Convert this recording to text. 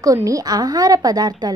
కొన్ని ఆహార పదార్థాలు.